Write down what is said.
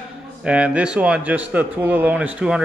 And this one, just the tool alone is 200.